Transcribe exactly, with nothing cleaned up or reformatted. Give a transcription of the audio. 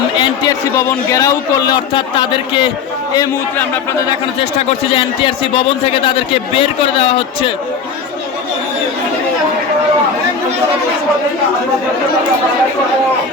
NTRC ভবন ঘেরাও করলে, অর্থাৎ তাদেরকে এই মুহূর্তে আমরা আপনাদের দেখানোর চেষ্টা করছি যে এনটিআরসি ভবন থেকে তাদেরকে বের করে দেওয়া হচ্ছে।